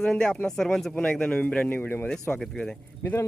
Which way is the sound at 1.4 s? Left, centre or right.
Left.